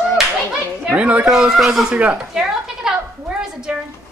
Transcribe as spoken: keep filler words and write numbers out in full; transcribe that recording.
Wait, wait, Marina, look at all those presents you got. Daryl, pick it out. Where is it, Darren?